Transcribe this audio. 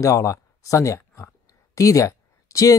调了三点啊。第一点，坚。